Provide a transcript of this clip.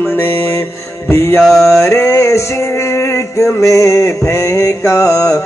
ने दियारे शिर्क में फेंका।